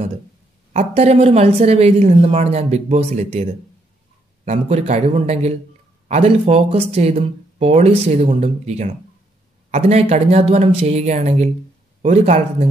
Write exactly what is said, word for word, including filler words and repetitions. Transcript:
അത്തരമൊരു മത്സരവേദിയിൽ നിന്നുമാണ് ഞാൻ ബിഗ് ബോസിലെത്തിയത്. നമുക്കൊരു കഴിവുണ്ടെങ്കിൽ അതിൽ ഫോക്കസ് ചെയ്തും പോളിഷ് ചെയ്തുകൊണ്ടും ഇരിക്കണം. അതിനായി കഠിനാധ്വാനം ചെയ്യുകയാണെങ്കിൽ ഒരു കാലത്ത്.